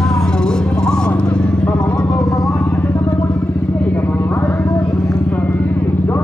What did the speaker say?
Liam Holland from Alonso, Vermont, and the number 168 of Riley Williams from Hughes.